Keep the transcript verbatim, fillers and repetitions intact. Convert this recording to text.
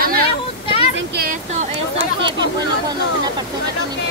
Dicen que esto, esto sí es bien bueno cuando una persona tiene.